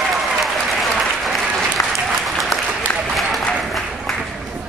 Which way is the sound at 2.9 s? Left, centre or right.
Left.